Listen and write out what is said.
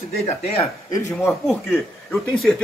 Acidez da terra, eles morrem. Por quê? Eu tenho certeza.